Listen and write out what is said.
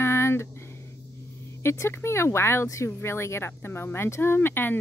And it took me a while to really get up the momentum, and